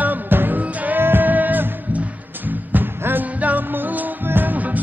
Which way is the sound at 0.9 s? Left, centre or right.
Right.